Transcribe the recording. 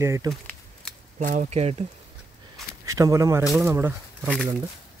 ആയിട്ടും പ്ലാവൊക്കെ ആയിട്ടും ഇഷ്ടംപോലെ മരങ്ങൾ നമ്മുടെ പറമ്പിലുണ്ട്.